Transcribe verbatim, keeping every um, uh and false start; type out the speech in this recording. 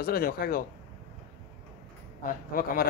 Rất là nhiều khách rồi. À, các bác cắm vào đây.